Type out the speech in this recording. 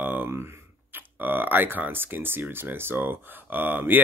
Icon skin series, man. So yeah.